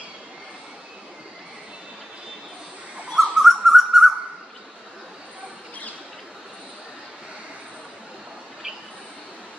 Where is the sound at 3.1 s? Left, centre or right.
Centre.